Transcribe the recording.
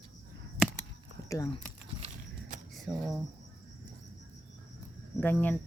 Wait lang. So, ganyan.